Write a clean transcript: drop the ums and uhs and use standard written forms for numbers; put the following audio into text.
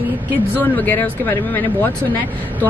Kids zone वगैरह उसके बारे में मैंने बहुत सुना है, तो।